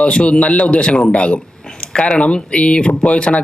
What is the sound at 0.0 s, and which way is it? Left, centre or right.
A man's voice, left.